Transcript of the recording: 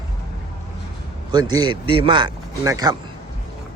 พื้นที่ดีมากนะครับ